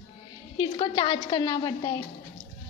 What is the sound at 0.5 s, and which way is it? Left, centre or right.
A woman's voice, centre.